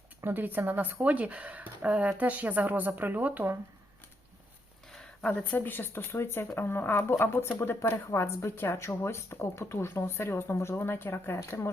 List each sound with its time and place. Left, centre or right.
0.2 s speech: right
5.4 s speech: left
6.1 s speech: left
6.7 s speech: left
8.1 s a woman's voice: left
8.5 s speech: left
9.9 s speech: left